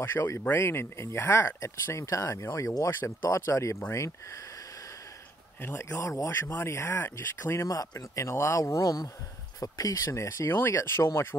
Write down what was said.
Wash out your brain and your heart at the same time. You know, you wash them thoughts out of your brain and let God wash them out of your heart and just clean them up and allow room for peace in there. See, you only got so much